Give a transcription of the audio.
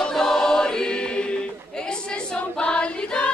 Odori, e se son pallida.